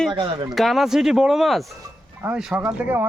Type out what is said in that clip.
কানা সিটি বড় মাছ। আমি সকাল থেকে।